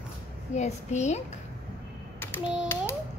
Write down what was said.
Yes, pink. Pink.